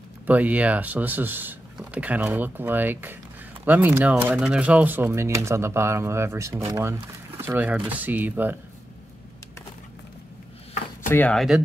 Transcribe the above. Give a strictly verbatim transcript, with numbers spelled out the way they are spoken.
But yeah, so this is what they kind of look like. Let me know. And then there's also minions on the bottom of every single one. It's really hard to see, but so yeah, I did.